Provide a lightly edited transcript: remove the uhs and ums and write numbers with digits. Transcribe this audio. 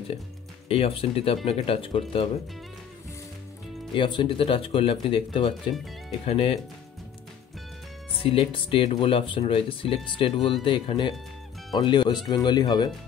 এই অপশানটিতে আপনাকে টাচ করতে হবে। এই অপশানটিতে টাচ করলে আপনি দেখতে পাচ্ছেন এখানে সিলেক্ট স্টেট বলে অপশান রয়েছে। সিলেক্ট স্টেট বলতে এখানে অনলি ওয়েস্ট বেঙ্গলই হবে।